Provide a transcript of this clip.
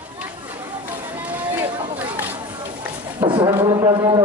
Disuhun